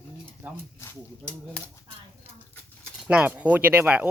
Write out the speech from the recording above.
ดำปลูกไปเรื่อยๆ หน้าโคจะได้ว่า โอ